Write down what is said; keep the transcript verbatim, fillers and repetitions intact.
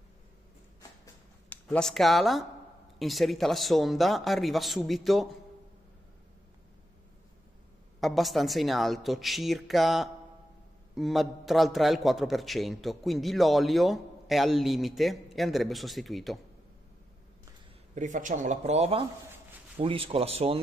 La scala, inserita la sonda, arriva subito abbastanza in alto, circa tra il tre e il quattro per cento, quindi l'olio è al limite e andrebbe sostituito. Rifacciamo la prova, pulisco la sonda.